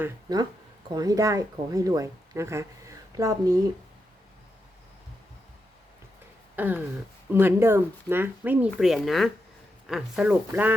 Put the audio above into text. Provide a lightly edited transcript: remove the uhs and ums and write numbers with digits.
เนาะขอให้ได้ขอให้รวยนะคะ รอบนี้ เหมือนเดิมนะ ไม่มีเปลี่ยนนะ อ่ะสรุปล่า